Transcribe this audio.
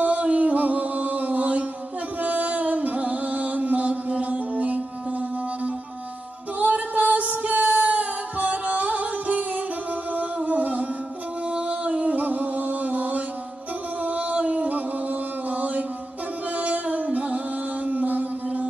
Όι, όι, επέμναν μακρά νύχτα. Πόρτας και παράθυρα, όι, όι, όι, όι, επέμναν μακρά.